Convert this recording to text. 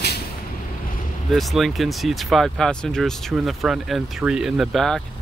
This Lincoln seats 5 passengers, 2 in the front and 3 in the back.